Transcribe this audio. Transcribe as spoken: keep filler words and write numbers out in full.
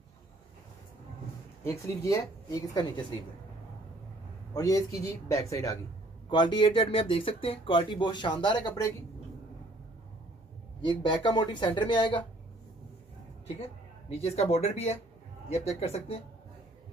एक स्लीव ये है, एक इसका नीचे स्लीव है और ये इसकी जी बैक साइड आ गई। Quality eight Z में आप देख सकते हैं, क्वालिटी बहुत शानदार है कपड़े की। ये बैक का मोटिव सेंटर में आएगा, ठीक है। नीचे इसका बॉर्डर भी है, ये आप चेक कर सकते हैं।